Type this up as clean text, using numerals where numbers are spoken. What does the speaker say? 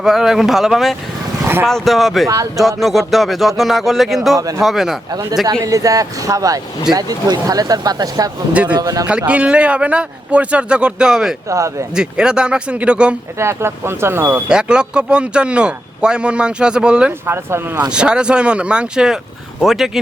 এখন ভালোভাবে পালতে হবে, যত্ন করতে হবে, যত্ন না করলে কিন্তু হবে না। এখন যদি আমি লিজা খাবাই বাজি থই তাহলে তার বাতাস জি জি, খালি কিনলেই হবে না, পরিচর্যা করতে হবে। জি, এটা দাম রাখছেন কিরকম? এটা 1,55,000। 1,55,000। কয় মণ মাংস আছে বললেন? 6.5 মণ মাংস। 6.5 মণ মাংসে ওইটা কি?